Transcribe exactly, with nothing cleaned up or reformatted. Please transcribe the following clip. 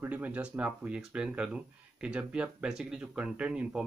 Video में just मैं आपको ये एक्सप्लेन कर दूं कि जब भी आप बेसिकली जो कंटेंट इन्फॉर्मेशन।